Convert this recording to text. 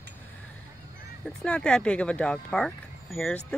It's not that big of a dog park. Here's the